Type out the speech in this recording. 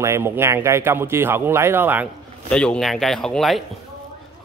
Này 1.000 cây Campuchia họ cũng lấy đó bạn, cho dù 1.000 cây họ cũng lấy.